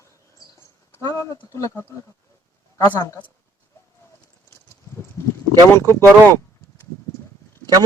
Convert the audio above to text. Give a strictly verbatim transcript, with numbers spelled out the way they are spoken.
না না না, তো তুলে খাও, তুলে খাও। কাঁচান কাঁচা। কেমন? খুব গরম। কেমন?